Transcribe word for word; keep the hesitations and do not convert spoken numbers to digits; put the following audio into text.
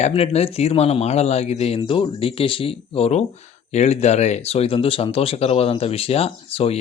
ಕ್ಯಾಬಿನೆಟ್ನಲ್ಲಿ ತೀರ್ಮಾನ ಮಾಡಲಾಗಿದೆ ಎಂದು D K she ಅವರು ಹೇಳಿದ್ದಾರೆ. ಸೊ ಇದೊಂದು ಸಂತೋಷಕರವಾದಂಥ ವಿಷಯ. ಸೊ.